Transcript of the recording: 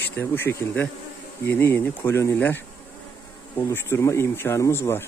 İşte bu şekilde yeni yeni koloniler oluşturma imkanımız var.